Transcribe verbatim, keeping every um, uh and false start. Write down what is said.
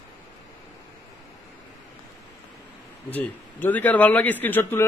জি, যদি কার ভালো লাগে স্ক্রিনশট তুলে।